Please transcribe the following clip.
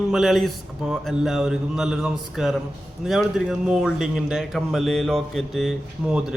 മലയാളീസ്, അപ്പോൾ എല്ലാവർക്കും നല്ലൊരു നമസ്കാരം. ഇന്ന് ഞാൻ എടുത്തിരിക്കുന്നത് മോൾഡിങ്ങിന്റെ കമ്മല്, ലോക്കറ്റ്, മോതിരം.